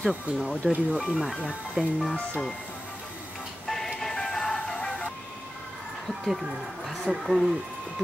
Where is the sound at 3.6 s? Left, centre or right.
Centre.